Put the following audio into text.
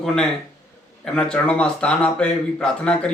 એમના ચરણોમાં સ્થાન આપે એવી પ્રાર્થના કરી.